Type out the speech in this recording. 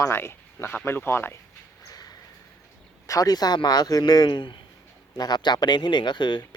อะไรนะครับ ไม่รู้เพราะอะไร เท่าที่ทราบมาก็คือ1นะครับ จากประเด็นที่1ก็คือ